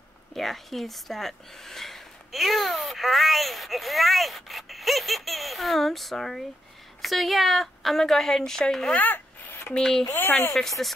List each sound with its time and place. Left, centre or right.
0.3 s speech: centre
9.0 s rub: left
9.8 s speech: centre